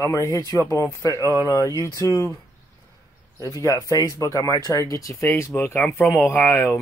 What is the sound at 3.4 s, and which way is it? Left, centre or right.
Speech, left.